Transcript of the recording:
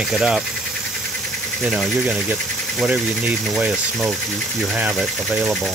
It up, you know, you're going to get whatever you need in the way of smoke. You have it available.